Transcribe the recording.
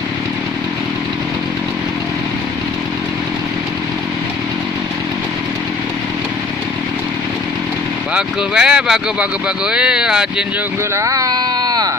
Bagus, bagus, bagus, bagus. Rajin sungguh lah.